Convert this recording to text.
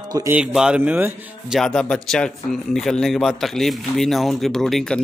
को एक बार में ज़्यादा बच्चा निकलने के बाद तकलीफ़ भी ना हो उनकी ब्रूडिंग करने।